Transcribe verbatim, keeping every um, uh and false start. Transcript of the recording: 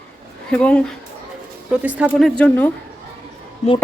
এবং প্রতিস্থাপনের জন্য মোটা।